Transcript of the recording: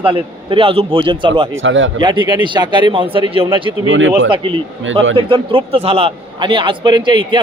झाले तरी अजून भोजन चालू आहे. 11:30. या ठिकाणी शाकाहारी मांसाहारी जेवणाची तुम्ही व्यवस्था दोन्ही पण. केली, मेजवानी. प्रत्येक जण तृप्त झाला आणि आजपर्यंतच्या इतिहास.